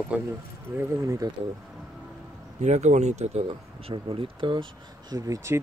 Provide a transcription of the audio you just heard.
Coño, mira qué bonito todo. Mira qué bonito todo. Los arbolitos, sus bichitos.